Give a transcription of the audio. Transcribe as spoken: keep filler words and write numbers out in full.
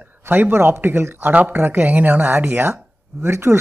Fibre optical അഡാപ്റ്ററൊക്കെ എങ്ങനെയാണ് add ചെയ്യുക, virtual.